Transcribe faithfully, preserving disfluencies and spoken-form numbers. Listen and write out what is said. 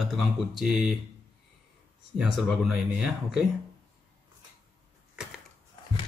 Tukang kunci yang serbaguna ini ya. Oke.